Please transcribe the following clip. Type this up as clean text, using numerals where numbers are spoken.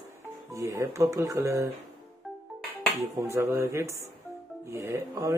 ये है purple colour. ये कौन सा कलर है किड्स? ये है ऑरेंज।